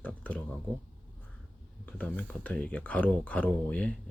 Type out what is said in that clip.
딱 들어가고, 그 다음에 겉에 이게 가로에.